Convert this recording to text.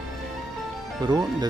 으로.